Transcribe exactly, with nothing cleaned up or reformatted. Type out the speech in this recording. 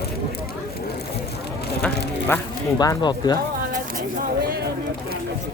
อ่ะไปหมู่บ้านบ่อเกลือ